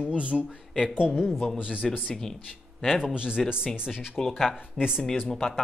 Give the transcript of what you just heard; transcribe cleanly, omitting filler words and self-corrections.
Uso comum, vamos dizer o seguinte, né? Vamos dizer assim, se a gente colocar nesse mesmo patamar.